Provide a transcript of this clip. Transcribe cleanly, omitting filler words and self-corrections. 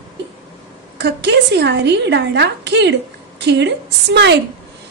खक्खे सिहारी डाड़ा खिड़, खिड़ smile.